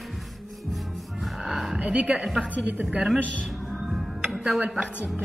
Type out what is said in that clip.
هذيك ال partie اللي تتقرمش، وتوا ال partie.